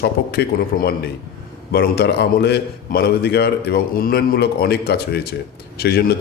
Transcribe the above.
সপক্ষে কোনো প্রমাণ নেই, বরং তার আমলে মানবাধিকার এবং উন্নয়নমূলক অনেক কাজ হয়েছে। সেই জন্য।